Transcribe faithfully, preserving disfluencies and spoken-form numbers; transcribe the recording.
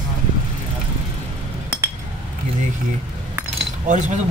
ये देखिए, और इसमें तो।